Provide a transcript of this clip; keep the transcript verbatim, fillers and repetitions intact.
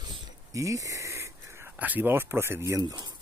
Y así vamos procediendo.